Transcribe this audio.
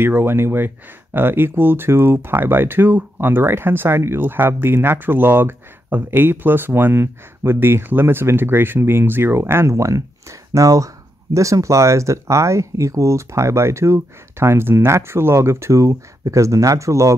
0 anyway, equal to pi by 2. On the right hand side, you'll have the natural log of a plus 1, with the limits of integration being 0 and 1. Now, this implies that I equals pi by 2 times the natural log of 2, because the natural log